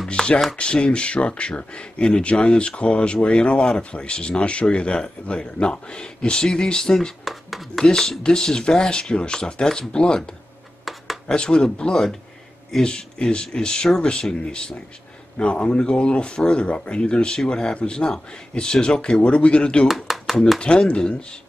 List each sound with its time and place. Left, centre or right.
0.1 s chopping: centre
0.6 s speech: left
7.2 s speech: centre
7.8 s speech: centre
10.9 s a sound: centre
11.2 s speech: centre
20.1 s a sound: centre
20.6 s speech: centre